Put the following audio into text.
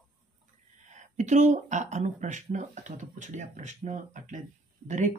મિત્રો, આ અનુપ્રશ્ન અથવા તો પૂંછડિયા પ્રશ્ન એટલે દરેક.